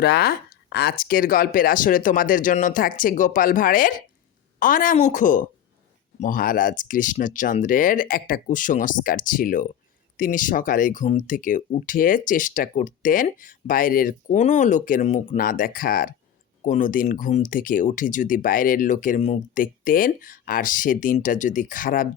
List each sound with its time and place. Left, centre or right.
0.0 s speech: left